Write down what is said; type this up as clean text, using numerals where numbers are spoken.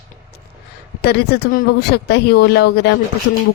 तर इथं तुम्ही बघू शकता, ही ओला वगैरे आम्ही तिथून बुक.